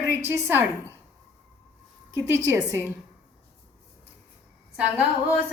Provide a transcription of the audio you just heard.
एम्ब्रॉयडरीची साडी कितीची असेल सांगा हो.